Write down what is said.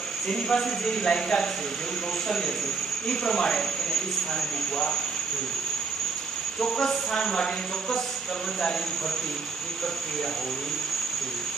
જેની પાસે જેવી લાયકાત છે, જેવું કૌશલ્ય છે, એ પ્રમાણે એને એ સ્થાને મૂકવા જોઈએ. ચોક્કસ સ્થાન માટે ચોક્કસ કર્મચારીની ભરતીની પ્રક્રિયા હોવી જોઈએ.